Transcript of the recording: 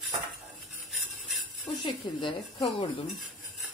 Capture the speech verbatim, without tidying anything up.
Bu şekilde kavurdum.